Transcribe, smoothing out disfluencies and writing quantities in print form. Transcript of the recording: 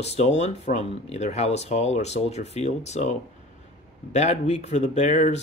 Stolen from either Halas Hall or Soldier Field. So bad week for the Bears.